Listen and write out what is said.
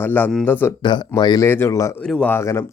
നല്ല അന്തസ്സുറ്റ മൈലേജുള്ള ഒരു വാഹനം.